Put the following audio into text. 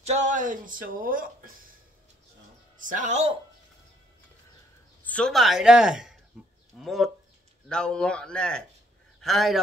Cho hình số 6. Số 7 này, một đầu ngọn này, hai đầu.